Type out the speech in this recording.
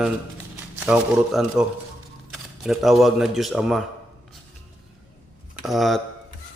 Taong kurutan to. Tinatawag na Diyos Ama. At